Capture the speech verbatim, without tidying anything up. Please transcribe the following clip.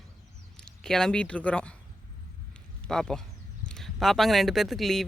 கிளம்பிட்டு இருக்கிறோம். பார்ப்போம். பாப்பாங்க ரெண்டு பேர்த்துக்கு லீவ்.